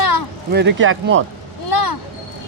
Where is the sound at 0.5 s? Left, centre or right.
Right.